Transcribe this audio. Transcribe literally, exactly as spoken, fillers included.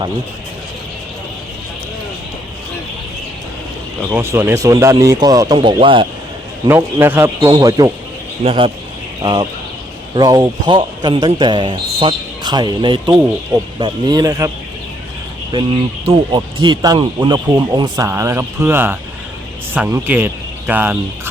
น แล้วก็ส่วนในโซนด้านนี้ก็ต้องบอกว่า นกนะครับกรงหัวจุกนะครับ เราเพาะกันตั้งแต่ฟักไข่ในตู้อบแบบนี้นะครับ เป็นตู้อบที่ตั้งอุณหภูมิองศานะครับ เพื่อ สังเกตการ